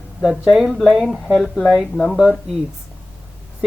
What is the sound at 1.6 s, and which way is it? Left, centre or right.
Speech, centre.